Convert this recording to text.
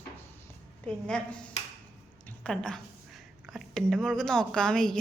പിന്നെ കണ്ട കട്ടിന്റെ മുകളിൽ നോക്കാൻ വയ്യ.